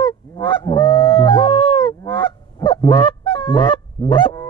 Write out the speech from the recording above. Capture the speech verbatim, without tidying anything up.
(no speech)